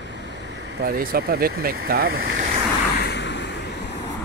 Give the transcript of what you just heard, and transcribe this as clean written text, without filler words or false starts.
Parei só pra ver como é que tava.